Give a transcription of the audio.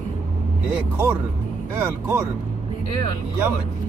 Det är korv. Ölkorv. Ölkorv. Ja, men.